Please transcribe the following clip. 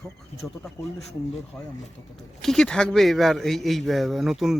হোক, যতটা করলে সুন্দর হয় আমরা ততটাই। কি কি থাকবে এবার এই নতুন?